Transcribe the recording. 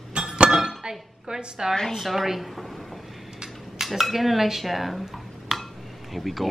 Ay, cornstarch. Sorry. Tapos, ganun lang siya. Here we go.